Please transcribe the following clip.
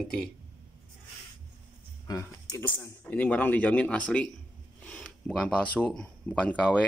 Nah, itu kan. Ini barang dijamin asli, bukan palsu, bukan KW.